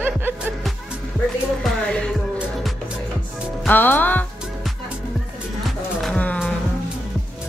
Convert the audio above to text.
Birthday ng panganay nung size. Oh.